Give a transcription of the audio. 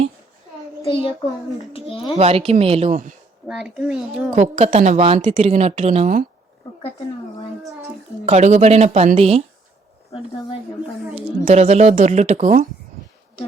తెలియకుండుటకే వారికి మేలు. వారికి మేలు. కుక్క తన వాంతి తిరిగినట్లును, కుక్క తన వాంతి తిరిగిన కడుగబడిన పంది కడుగబడిన పంది దురదలో దొర్లుటకు.